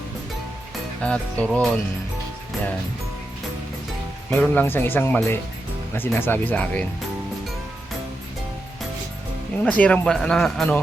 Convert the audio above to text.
At turon. Yan. Mayroon lang siyang isang mali na sinasabi sa akin. Yung nasirang ba, na, ano,